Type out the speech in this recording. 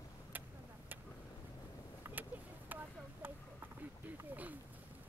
She gets to watch on Facebook too.